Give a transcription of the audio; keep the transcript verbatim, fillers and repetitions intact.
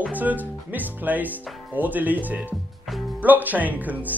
Altered, misplaced, or deleted. Blockchain can